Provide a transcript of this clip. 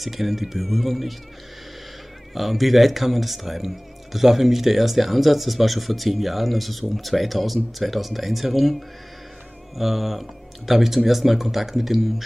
Sie kennen die Berührung nicht. Wie weit kann man das treiben? Das war für mich der erste Ansatz, das war schon vor 10 Jahren, also so um 2000, 2001 herum. Da habe ich zum ersten Mal Kontakt mit dem